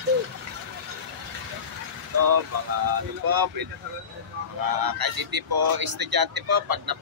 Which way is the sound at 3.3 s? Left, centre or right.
Right.